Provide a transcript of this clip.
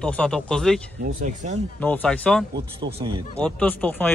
99lik 080 080 30 97. 30 97.